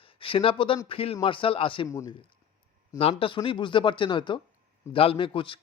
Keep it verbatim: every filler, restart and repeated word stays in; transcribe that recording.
সেনাপ্রধান field marshal Asim মুনির। নামটা শুনেই বুঝতে পারছেন হয়তো ডাল মে কুছ।